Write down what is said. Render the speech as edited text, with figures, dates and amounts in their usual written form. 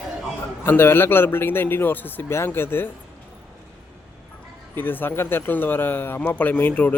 அந்த வெள்ளை colour building தான் Indian Overseas bank. அது இது சங்கர் தேட்டர்லேருந்து வர அம்மாபாளையம் மெயின் ரோடு.